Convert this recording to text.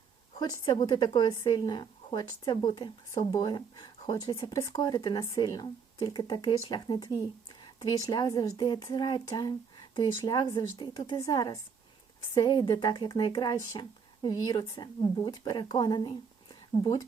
Хочеться бути такою сильною, хочеться бути собою, хочеться прискорити насильно. Тільки такий шлях не твій. Твій шлях завжди at the right time. Твій шлях завжди тут і зараз. Все йде так, як найкраще. Вір у це, будь переконаний. Будь.